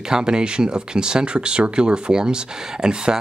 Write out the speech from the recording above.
A combination of concentric circular forms and